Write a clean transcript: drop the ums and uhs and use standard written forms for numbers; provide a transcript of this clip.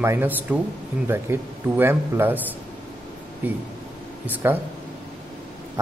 -2 in bracket 2m plus p इसका।